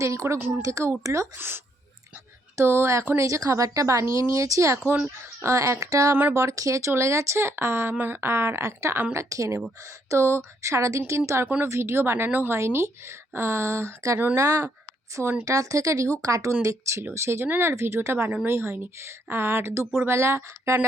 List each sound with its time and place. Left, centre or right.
0.0 s a woman's voice: right
1.4 s speech: right
3.2 s a woman's voice: right
5.2 s a woman's voice: right
6.1 s speech: right
6.3 s a woman's voice: right
7.9 s a woman's voice: right
12.5 s a woman's voice: right
15.1 s speech: right
15.4 s a woman's voice: right
17.4 s speech: right